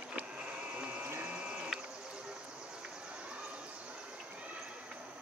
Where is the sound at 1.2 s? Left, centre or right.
Right.